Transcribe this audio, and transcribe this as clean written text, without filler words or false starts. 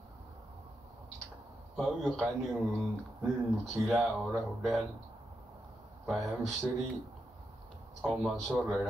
Waa u yaqaaneen nin mulkiilaha oo leh hudheel baayac mushtari oo Mansoor la.